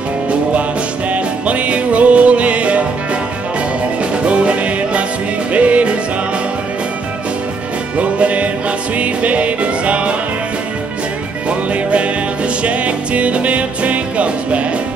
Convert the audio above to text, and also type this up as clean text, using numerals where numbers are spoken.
Watch that money rolling, rolling in my sweet baby's arms, rolling in my sweet baby's arms. Wanna lay around the shack till the mail train comes back.